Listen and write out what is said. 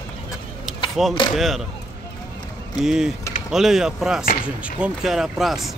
Forma que era. E olha aí a praça, gente, como que era a praça.